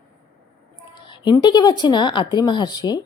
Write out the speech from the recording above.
ఇంటికి వచ్చిన అత్రి మహర్షి.